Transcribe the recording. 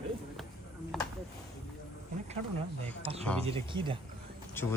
অনেক খাটো না? দেখ 500 কেজিটা কি দা।